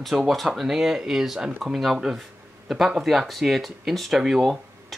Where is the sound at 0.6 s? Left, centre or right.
Centre.